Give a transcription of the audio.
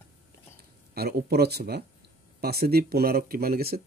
আৰু ওপৰত চাবা, পাঁচেদি 15ক কিমান গেছে?